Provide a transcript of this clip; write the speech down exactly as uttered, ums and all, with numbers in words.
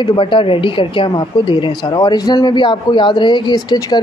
दुपट्टा ready करके हम आपको दे रहे हैं सारा। ओरिजिनल में भी आपको याद रहे कि स्टिच कर।